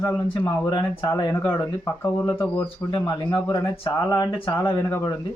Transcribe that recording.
నుంచి మా ఊరు అనేది చాలా వెనుకబడి ఉంది. పక్క ఊర్లతో పోల్చుకుంటే మా లింగాపూర్ అనేది చాలా అంటే చాలా వెనుకబడి ఉంది.